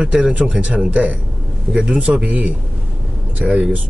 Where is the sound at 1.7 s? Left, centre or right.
Centre.